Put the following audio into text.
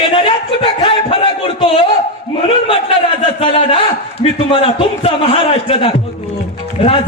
येणाऱ्यात कुठं काय फरक उरतो? म्हणून म्हटलं, राजा चला ना, मी तुम्हाला तुमचा महाराष्ट्र दाखवतो. राजा.